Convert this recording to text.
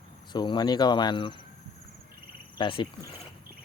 สูงมานี่ก็ประมาณ 80